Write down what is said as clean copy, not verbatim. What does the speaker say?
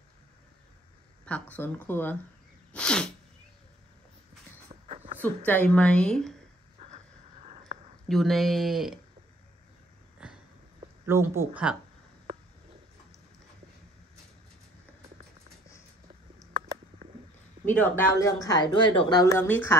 ผักสวนครัว สุขใจไหม อยู่ในโรงปลูกผัก มีดอกดาวเรืองขายด้วย ดอกดาวเรืองนี่ขาย